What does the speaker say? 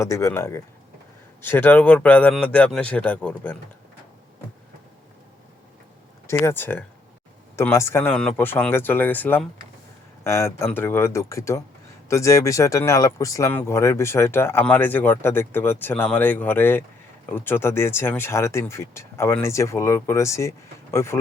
দিবেন আগে, সেটার উপর প্রাধান্য দিয়ে আপনি সেটা করবেন, ঠিক আছে? তো মাঝখানে অন্য প্রসঙ্গে চলে গেছিলাম, আন্তরিকভাবে দুঃখিত। তো যে বিষয়টা নিয়ে আলাপ করছিলাম, ঘরের বিষয়টা। আমার এই যে ঘরটা দেখতে পাচ্ছেন, আমার এই ঘরে উচ্চতা দিয়েছি আমি 3.5 ফিট, আবার নিচে ফ্লোর করেছি। ওই।